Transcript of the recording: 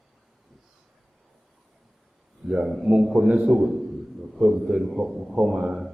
อย่างมงคลสูตรเพิ่มเติมเข้ามา